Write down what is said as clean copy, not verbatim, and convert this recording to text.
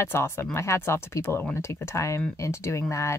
That's awesome. My hat's off to people that want to take the time into doing that.